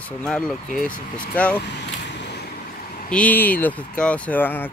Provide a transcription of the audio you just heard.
Sazonar lo que es el pescado y los pescados se van a